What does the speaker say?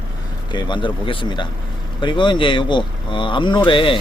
이렇게 만들어 보겠습니다. 그리고 이제 요거 암롤에